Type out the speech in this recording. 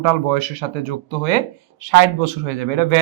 Total বয়সের সাথে যুক্ত হয়ে 60 বছর হয়ে যাবে। এটা।